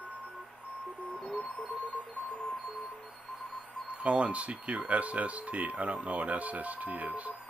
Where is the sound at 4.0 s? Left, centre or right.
Right.